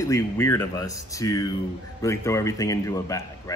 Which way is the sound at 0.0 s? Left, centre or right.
Centre.